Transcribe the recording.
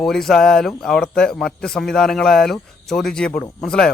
പോലീസായാലും അവിടുത്തെ മറ്റ് സംവിധാനങ്ങളായാലും ചോദ്യം ചെയ്യപ്പെടും. മനസ്സിലായോ?